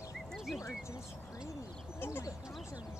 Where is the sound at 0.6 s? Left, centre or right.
Left.